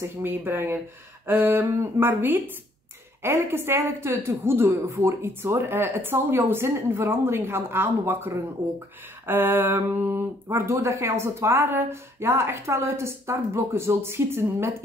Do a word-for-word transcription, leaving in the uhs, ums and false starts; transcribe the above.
Zich meebrengen. Um, maar weet, eigenlijk is het eigenlijk te, te goede voor iets hoor. Uh, het zal jouw zin in verandering gaan aanwakkeren ook. Um, waardoor dat jij als het ware, ja, echt wel uit de startblokken zult schieten met